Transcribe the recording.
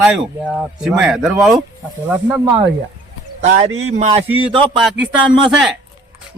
આવ્યું સીમા હૈદર વાળું. આ પેલા જ માં આવે છે. તારી માસી તો પાકિસ્તાનમાં છે.